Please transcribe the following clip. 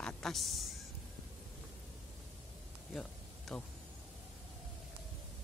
Atas. Yuk, tuh.